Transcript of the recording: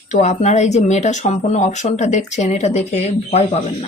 তো আপনারা এই যে মেটা সম্পূর্ণ অপশনটা দেখছেন, এটা দেখে ভয় পাবেন না।